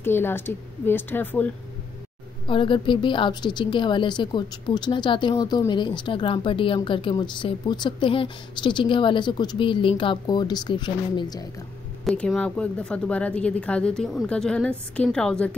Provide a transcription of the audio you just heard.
के elastic waist है full. और अगर फिर भी आप स्टिचिंग के हवाले से कुछ पूछना चाहते हो तो मेरे इंस्टाग्राम पर DM करके मुझसे पूछ सकते हैं। स्टिचिंग के हवाले से कुछ भी लिंक आपको डिस्क्रिप्शन में मिल जाएगा। देखिए मैं आपको एक दफ़ा दोबारा ये दिखा देती हूँ। उनका जो है ना स्किन ट्राउज़र।